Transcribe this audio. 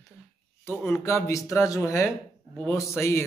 तो उनका बिस्तरा जो है वो सही।